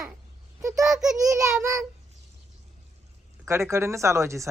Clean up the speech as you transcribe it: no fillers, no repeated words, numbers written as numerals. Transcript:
तू तो दिला मग. कडे कडे नाही चालवायची.